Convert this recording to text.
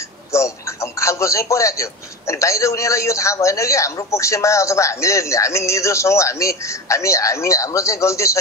खालको चाहिँ परेको थियो। अनि बाहिर उनीहरूलाई यो थाहा भएन कि हाम्रो पक्षमा अथवा हामी निर्दोष हौँ, हामी हाम्रो चाहिँ गल्ती छैन।